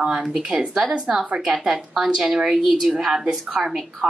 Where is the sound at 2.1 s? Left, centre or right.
Centre.